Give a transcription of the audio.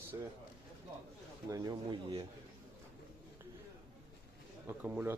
Все на ньому є. Акумулятор.